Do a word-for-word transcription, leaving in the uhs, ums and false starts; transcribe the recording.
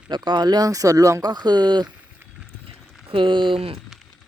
แล้วก็เรื่องส่วนรวมก็คือ คือ